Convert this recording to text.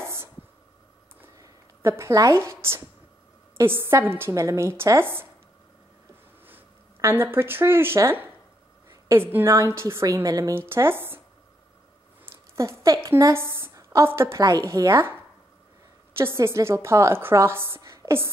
The plate is 70 millimeters and the protrusion is 93 millimeters. The thickness of the plate here, just this little part across, is